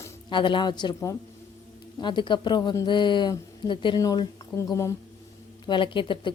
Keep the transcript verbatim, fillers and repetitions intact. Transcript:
அதெல்லாம் வச்சுருப்போம். அதுக்கப்புறம் வந்து இந்த திருநூல், குங்குமம், விளக்கேற்றுறதுக்கு.